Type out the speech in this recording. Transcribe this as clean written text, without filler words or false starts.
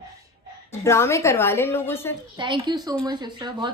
ड्रामे करवा लें इन लोगों से। Thank you so much Yusra, बहुत।